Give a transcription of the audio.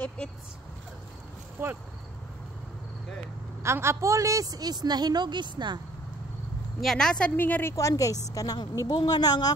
If it's work. Okay. Ang apolis is nahinugis na. Nya nasad mi nga rikuan, guys, kanang nibunga na ang.